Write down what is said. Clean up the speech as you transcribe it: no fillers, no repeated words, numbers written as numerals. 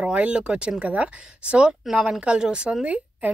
Royal look వచ్చింది కదా. So నా వెనకాల చూస్తుంది.